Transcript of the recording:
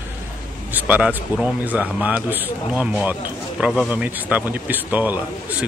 Disparados por homens armados numa moto. Provavelmente estavam de pistola.